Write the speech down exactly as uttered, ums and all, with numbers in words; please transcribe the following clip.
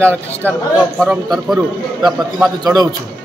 Christian forum ତରଫରୁ ପୁରା ପ୍ରତିବାଦ ଜଣାଉଛୁ।